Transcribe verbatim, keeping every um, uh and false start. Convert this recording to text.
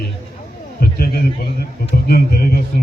ప్రత్యేకంగా కృతజ్ఞతలు తెలియజేస్తున్నాం.